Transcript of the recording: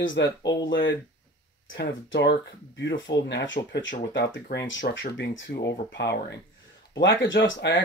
Is that OLED kind of dark, beautiful, natural picture without the grain structure being too overpowering. Black Adjust, I